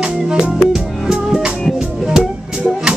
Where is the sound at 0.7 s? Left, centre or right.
Centre.